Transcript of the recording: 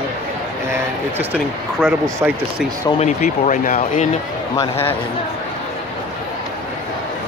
And it's just an incredible sight to see so many people right now in Manhattan.